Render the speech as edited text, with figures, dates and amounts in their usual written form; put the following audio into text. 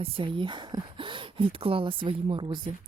І відклала свої морози.